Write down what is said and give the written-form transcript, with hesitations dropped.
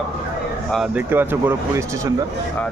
আর দেখতে পাচ্ছ গোরখপুর স্টেশনটা। আর